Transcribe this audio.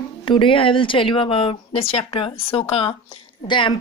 Today I will tell you about this chapter, Asoka, the